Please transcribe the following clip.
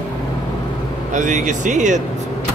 As you can see, it